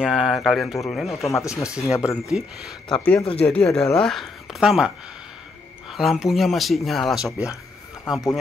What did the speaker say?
Kalian turunin, otomatis mesinnya berhenti. Tapi yang terjadi adalah pertama, lampunya masih nyala sob ya. Lampunya.